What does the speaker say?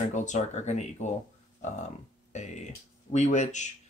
And Gold Sark are going to equal a Wee Witch.